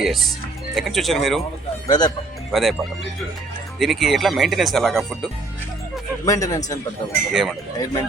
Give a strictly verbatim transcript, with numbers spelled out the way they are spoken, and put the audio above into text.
Years. ఎక్కడి నుంచి వచ్చారు మీరు? వేదాయపాలెం. వేదాయపాలెం. దీనికి ఎట్లా మెయింటెనెన్స్ ఎలాగా food? Food maintenance ఏం పెద్దగా ఉండదు. ఏముండదు. ఎయిర్.